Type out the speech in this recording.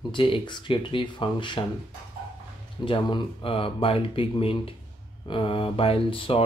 যে excretory function, যেমন বাইল pigment, বাইল।